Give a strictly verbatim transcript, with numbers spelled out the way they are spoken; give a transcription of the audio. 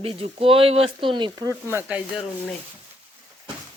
બીજું કોઈ વસ્તુની ફ્રૂટમાં કાંઈ જરૂર નહીં.